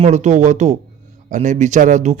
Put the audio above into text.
મળતો હતો અને બિચારા દુઃખી.